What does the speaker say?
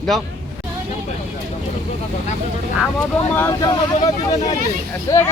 দাও। আমাকে মাল।